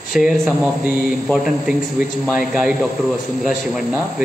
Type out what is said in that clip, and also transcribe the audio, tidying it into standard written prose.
Share some of the important things which my guide Dr. Vasundhara Shivanna,